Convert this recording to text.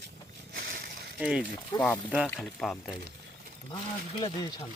এই যে পাবদা, খালি পাবদা। মাছগুলো দিয়ে শান্ত।